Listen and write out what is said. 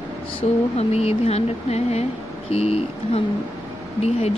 सो हमें ये ध्यान रखना है कि हम डिहाइड्रेशन।